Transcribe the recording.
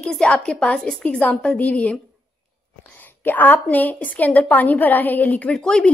से आपके पास इसकी एग्जांपल दी हुई है कि आपने इसके अंदर पानी भरा है या लिक्विड, कोई भी।